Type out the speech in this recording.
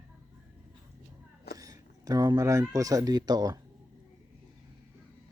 Ito, maraming pusa dito oh.